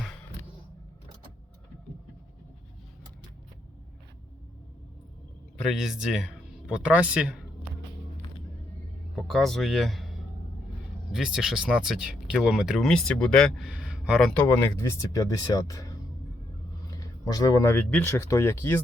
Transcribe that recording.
При їзді по трасі показує 216 км. В місті буде гарантованих 250. Можливо, навіть більше, хто як їздить.